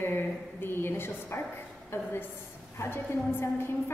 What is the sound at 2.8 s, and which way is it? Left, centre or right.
Speech, left.